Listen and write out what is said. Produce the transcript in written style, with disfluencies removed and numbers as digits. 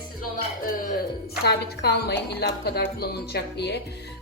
Siz ona sabit kalmayın illa bu kadar kullanılacak diye.